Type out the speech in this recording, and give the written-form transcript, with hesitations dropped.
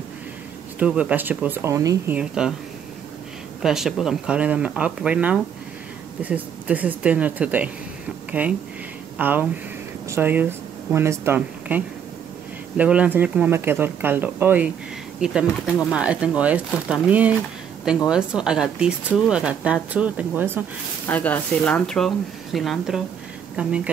Stew with vegetables only. Here's the vegetables. I'm cutting them up right now. This is dinner today. Okay, I'll show you when it's done. Okay. Luego les enseño cómo me quedó el caldo hoy. Y también tengo más, tengo esto también. Tengo eso. I got these two. I got that too. Tengo eso. I got cilantro, cilantro también.